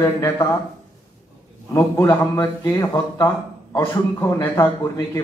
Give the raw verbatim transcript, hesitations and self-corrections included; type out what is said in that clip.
নেতা মকবুল আহমেদকে হত্যা, অসংখ্য নেতা কর্মীকে।